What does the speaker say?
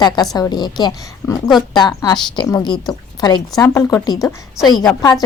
ಕಸ ಹೊಡಿಯೋಕ್ಕೆ ಗೊತ್ತಾ? ಅಷ್ಟೇ, ಮುಗೀತು. ಫಾರ್ ಎಕ್ಸಾಂಪಲ್ ಕೊಟ್ಟಿದ್ದು. ಸೊ ಈಗ ಪಾತ್ರೆ.